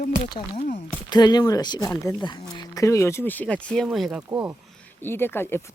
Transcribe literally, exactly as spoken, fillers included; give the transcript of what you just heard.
물었잖아. 덜 여물어가 씨가 안 된다. 그리고 요즘에 씨가 지엠오 해갖고 이 대까지.